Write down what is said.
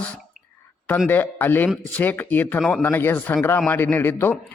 ತಂದೆ ಅಲೀಂ ಶೇಖ್ ಈತನು ನನಗೆ ಸಂಗ್ರಹ ಮಾಡಿ ನೀಡಿದ್ದು.